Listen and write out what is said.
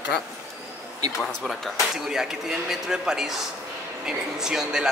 Acá y pasas por acá. La seguridad que tiene el metro de París en función de la